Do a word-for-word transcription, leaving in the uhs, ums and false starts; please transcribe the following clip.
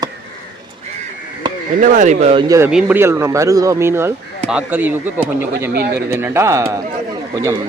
என்ன மாதிரி இப்போ இங்கே மீன்பிடிகள் நம்ம வருகுதோ மீன்கள்? காக்கதீவுக்கு இப்போ கொஞ்சம் கொஞ்சம் மீன் வருது. என்னண்டா கொஞ்சம்.